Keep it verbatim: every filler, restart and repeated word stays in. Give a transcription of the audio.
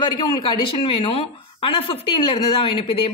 வரைக்கும் உங்களுக்கு அடிஷன் வேணும், ஆனால் ஃபிஃப்டீன்லேருந்து தான் வேணும். இப்போ இது.